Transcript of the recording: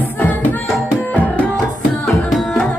Seneng rasa.